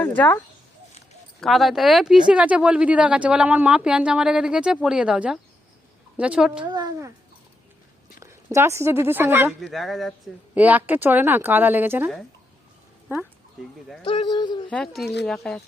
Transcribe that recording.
যা কাদায় এ পিসির কাছে বলবি, দিদার কাছে বল আমার মা প্যান্ট জামা রেখে দিয়েছে, পরিয়ে দাও। যা যা ছোট, যা সিজে দিদির সঙ্গে যা। দেখা যাচ্ছে। এ একে চড়ে না, কাদা লেগেছে না? হ্যাঁ। হ্যাঁ, টিকলি দেখা যাচ্ছে।